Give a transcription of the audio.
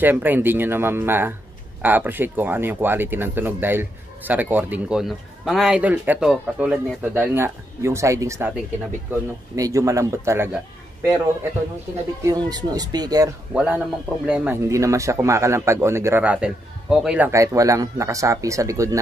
Syempre, hindi nyo naman ma-appreciate kung ano yung quality ng tunog dahil sa recording ko, no. Mga idol, eto, katulad nito, dahil nga yung sidings natin kinabit ko, no, medyo malambot talaga. Pero eto, nung kinabit ko yung mismong speaker, wala namang problema, hindi naman siya kumakalampag o nagra-rattle. Okay lang kahit walang nakasapi sa likod.